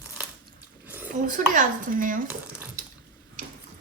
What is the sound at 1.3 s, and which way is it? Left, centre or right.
Speech, right.